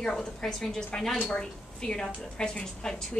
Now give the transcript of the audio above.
Out what the price range is. By now you've already figured out that the price range is probably two.